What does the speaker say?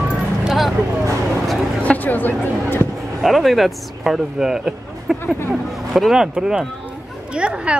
I don't think that's part of the... Put it on, put it on. You have.